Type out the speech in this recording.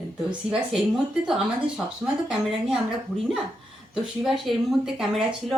তো শিবা সেই মুহূর্তে তো আমাদের সবসময় তো ক্যামেরা নিয়ে আমরা ঘুরি না, তো শিবা সেই মুহূর্তে ক্যামেরা ছিল।